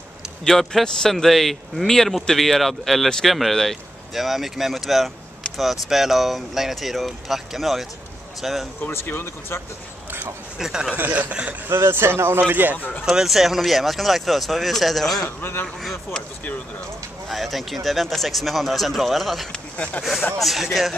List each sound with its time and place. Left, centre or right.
0.5 s speech: centre
8.9 s speech: left
10.6 s speech: centre
11.0 s a man's voice: right
11.7 s speech: right
12.7 s speech: left
13.0 s speech: centre
15.2 s a man's voice: left
17.3 s speech: centre
19.5 s speech: left
20.0 s speech: centre